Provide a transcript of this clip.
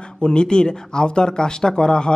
ও নীতির আওতার কাজটা করা হয়।